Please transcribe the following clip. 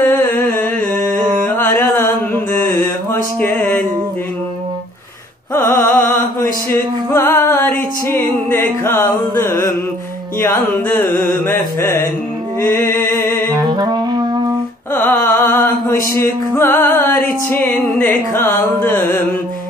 Aralandı, hoş geldin. Ah, ışıklar içinde kaldım, yandım efendim. Ah, ışıklar içinde kaldım.